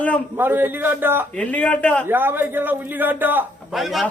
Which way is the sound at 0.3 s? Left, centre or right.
Right.